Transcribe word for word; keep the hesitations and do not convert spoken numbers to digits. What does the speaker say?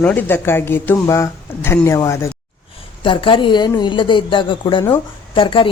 ನೋಡಿದ್ದಕ್ಕಾಗಿ ತುಂಬ ಧನ್ಯವಾದ. ತರಕಾರಿ ಏನು ಇಲ್ಲದೇ ಇದ್ದಾಗ ಕೂಡ ತರಕಾರಿ.